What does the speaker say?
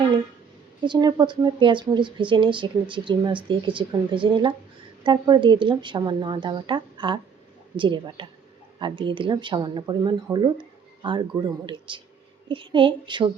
হয়নি। এই জন্য প্রথমে পেঁয়াজ মরিচ ভেজে নিয়ে সেখানে চিংড়ি মাছ দিয়ে কিছুক্ষণ ভেজে নিলাম। তারপরে দিয়ে দিলাম সামান্য আদা বাটা আর জিরে বাটা, আর দিয়ে দিলাম সামান্য পরিমাণ হলুদ আর গুঁড়ো মরিচ। এখানে সবজি।